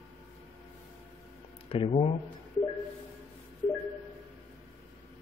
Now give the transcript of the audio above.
그리고.